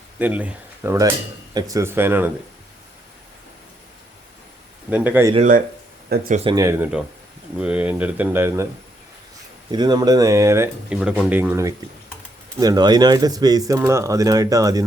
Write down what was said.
ഇതല്ലേ നമ്മുടെ എക്സോസ് ഫാനാണിത്. ഇതെന്റെ കയ്യിലുള്ള എക്സോസ് തന്നെയായിരുന്നു കേട്ടോ, എന്റെ അടുത്തുണ്ടായിരുന്ന. ഇത് നമ്മുടെ നേരെ ഇവിടെ കൊണ്ട് ഇങ്ങനെ വെക്കും. ഇതുണ്ടോ, അതിനായിട്ട് സ്പേസ് നമ്മൾ അതിനായിട്ട് ആദ്യം.